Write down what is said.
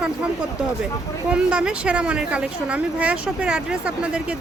Confirm করতে হবে। কম দামে সেরা মানের কালেকশন। আমি ভাইয়ার শপের অ্যাড্রেস আপনাদেরকে।